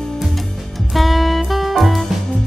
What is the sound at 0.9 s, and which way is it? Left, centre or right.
Music, centre.